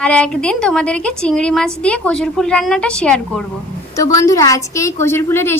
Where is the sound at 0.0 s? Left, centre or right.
Centre.